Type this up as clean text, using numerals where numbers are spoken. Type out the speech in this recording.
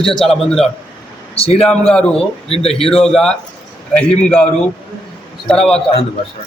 చాలా మంది ఉన్నారు. శ్రీరామ్ గారు దీంట్లో హీరోగా, రహీం గారు, తర్వాత.